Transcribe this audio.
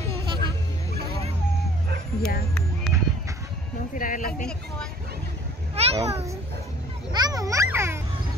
Ya. Vamos a ir a ver la pena. Vamos. Vamos, mamá.